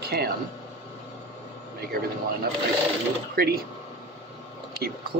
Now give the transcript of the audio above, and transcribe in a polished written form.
Can. Make everything line up nice and neat and pretty. Keep it clean.